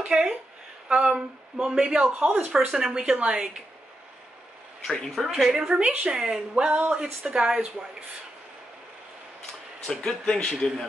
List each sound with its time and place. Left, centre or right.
0.1 s a woman's voice: centre
0.8 s speech: right
3.0 s speech: right
4.8 s speech: centre
5.5 s speech: centre
5.8 s speech: right
6.1 s speech: centre
9.8 s speech: centre